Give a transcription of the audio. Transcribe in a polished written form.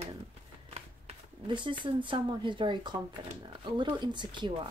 This isn't someone who's very confident, a little insecure.